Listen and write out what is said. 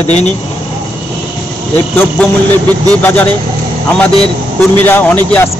দেয়নি। এই দ্রব্যমূল্যের বৃদ্ধি বাজারে আমাদের কর্মীরা অনেকে আজকে।